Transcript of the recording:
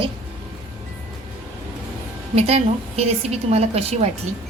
मित्रांनो, ही रेसिपी तुम्हाला कशी वाटली?